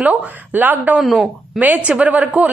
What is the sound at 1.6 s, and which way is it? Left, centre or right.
Speech, right.